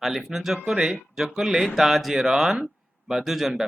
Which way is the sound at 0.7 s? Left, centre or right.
Centre.